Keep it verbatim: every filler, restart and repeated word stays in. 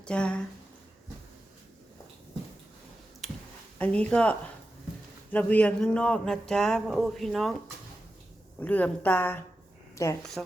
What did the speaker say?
จ้า อันนี้ก็ ระเบียงข้างนอกนะจ๊ะว่าโอ้พี่น้อง เหลื่อมตา แดดส่อง